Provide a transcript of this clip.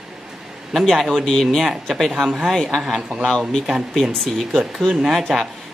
น้ำยาไอโอดีนเนี่ยจะไปทำให้อาหารของเรามีการเปลี่ยนสีเกิดขึ้นนะจาก